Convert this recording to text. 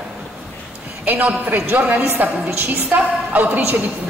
È inoltre giornalista pubblicista, autrice di